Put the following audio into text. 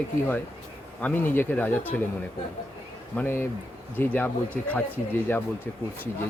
কি হয়, আমি নিজেকে রাজার ছেলে মনে করি, মানে যে যা বলছে খাচ্ছি, যে যা বলছে করছি, যে।